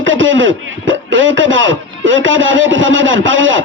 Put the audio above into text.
एक चेंडू, एक धाव, एका धावेत समाधान. पाहूया.